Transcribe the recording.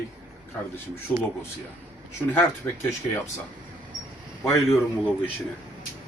Kardeşim şu logosu ya. Şunu her tüfek keşke yapsa. Bayılıyorum bu logo işine.